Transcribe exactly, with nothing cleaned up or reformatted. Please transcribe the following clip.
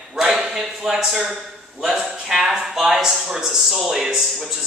Right hip flexor, left calf biased towards the soleus, which is